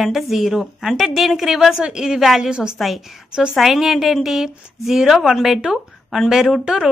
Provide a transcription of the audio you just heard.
అంటే 0. అంటే దీనికి రివర్స్ ఇది వాల్యూస్ వస్తాయి. సో సైన్ అంటే ఏంటి? 0, 1/2, 1/√2.